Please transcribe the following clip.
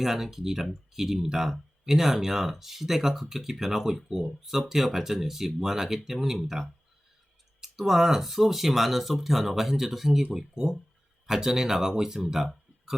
하는 길입니다. 왜냐하면 시대가 급격히 변하고 있고 소프트웨어 발전 역시 무한하기 때문입니다. 또한 수없이 많은 소프트웨어 언어가 현재도 생기고 있고 발전해 나가고 있습니다.